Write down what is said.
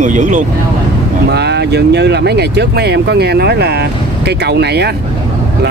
Người giữ luôn. Mà dường như là mấy ngày trước mấy em có nghe nói là cây cầu này á.